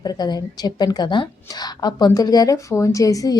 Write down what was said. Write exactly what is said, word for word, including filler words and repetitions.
కదా చెప్పాను కదా, ఆ పంతులు గారే ఫోన్ చేసి.